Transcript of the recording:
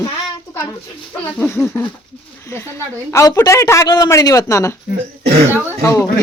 ಅವು ಪುಟ ಹಿಟ್ಟು ಹಾಕ್ಲಾರ್ದ ಮಾಡೀನಿ ಇವತ್ತು ನಾನು ಅವು.